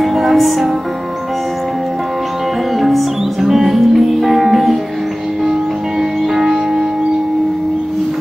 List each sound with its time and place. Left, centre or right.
0.0 s music: centre
2.8 s music: centre
6.3 s music: centre